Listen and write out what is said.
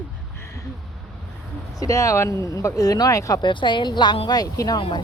สิได้เอาอันบักอือน้อยเข้าไปใส่ลังไว้พี่น้องมัน